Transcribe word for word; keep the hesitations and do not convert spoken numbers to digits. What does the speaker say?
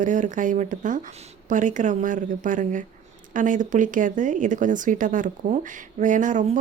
ஒரே ஒரு காய் மட்டும்தான் பறிக்கிற மாதிரி இருக்குது பாருங்கள். ஆனால் இது புளிக்காது, இது கொஞ்சம் ஸ்வீட்டாக தான் இருக்கும். ஏன்னா ரொம்ப.